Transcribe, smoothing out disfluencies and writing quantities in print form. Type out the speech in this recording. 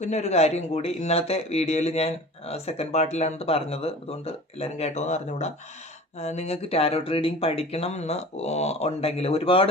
പിന്നെ ഒരു കാര്യം കൂടി, ഇന്നലത്തെ വീഡിയോയിൽ ഞാൻ സെക്കൻഡ് പാർട്ടിലാണിത് പറഞ്ഞത്, അതുകൊണ്ട് എല്ലാവരും കേട്ടോന്ന് അറിഞ്ഞുകൂടാ. നിങ്ങൾക്ക് ടാരോട്ട് റീഡിങ് പഠിക്കണം എന്ന് ഉണ്ടെങ്കിൽ ഒരുപാട്